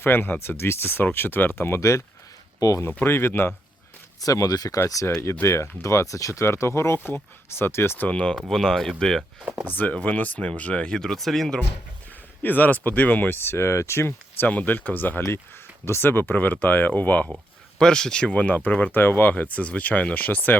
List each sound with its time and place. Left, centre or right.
0.0 s speech: left
1.8 s speech: left
3.0 s speech: left
4.2 s speech: left
5.2 s speech: left
6.4 s speech: left
8.0 s speech: centre
9.4 s speech: centre
9.6 s speech: left; by 11.6 s centre
12.4 s speech: left
14.4 s speech: left
17.7 s speech: centre